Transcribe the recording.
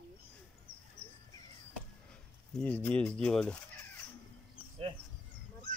И здесь сделали.